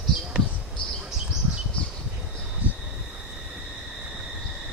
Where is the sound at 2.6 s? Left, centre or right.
Right.